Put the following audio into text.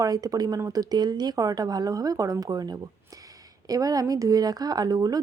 কড়াইতে পরিমাণ মতো তেল দিয়ে কড়াটা ভালোভাবে গরম করে নেব। এবার আমি ধুয়ে রাখা আলুগুলো।